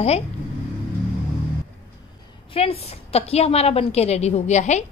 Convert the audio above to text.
है। फ्रेंड्स, तकिया हमारा बनके रेडी हो गया है।